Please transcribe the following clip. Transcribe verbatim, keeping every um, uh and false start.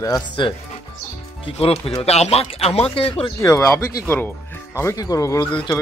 আসছে, কি করে খুঁজে পাচ্ছে? আমাকে আমাকে এ করে কি হবে? আমি কি করবো? আমি কি করবো? গরু যদি চলে।